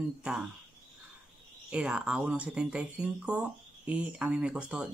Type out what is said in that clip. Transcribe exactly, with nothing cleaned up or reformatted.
Era a uno setenta y cinco y a mí me costó.